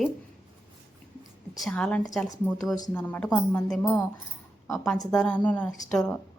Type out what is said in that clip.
చాలా అంటే చాలా స్మూత్గా వచ్చిందనమాట. కొంతమంది ఏమో పంచదారను నెక్స్ట్.